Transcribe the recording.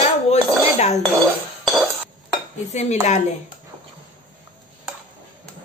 वो इसमें डाल देंगे। इसे मिला लें।